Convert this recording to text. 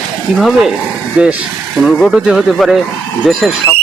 কিভাবে দেশ পুনর্গঠিত হতে পারে, দেশের।